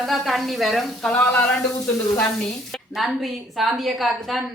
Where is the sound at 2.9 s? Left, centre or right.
Centre.